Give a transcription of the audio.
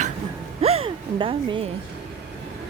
Ang dami.